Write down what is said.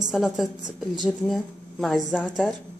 سلطة الجبنة مع الزعتر.